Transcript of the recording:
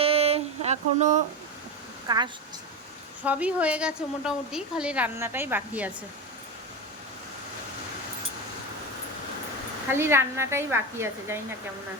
এখনও কাজ সবই হয়ে গেছে মোটামুটি, খালি রান্নাটাই বাকি আছে, খালি রান্নাটাই বাকি আছে। জানি না কেমন আছে।